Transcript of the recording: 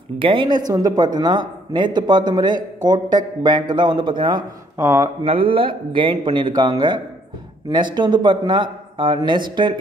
Gainers வந்து பார்த்தீங்கன்னா நேற்று பார்த்த மாதிரி கோட்டக் பேங்க் தான் வந்து பார்த்தீங்கன்னா நல்ல கெயின் பண்ணியிருக்காங்க. நெக்ஸ்ட் வந்து பார்த்தீங்கன்னா நெஸ்டல்.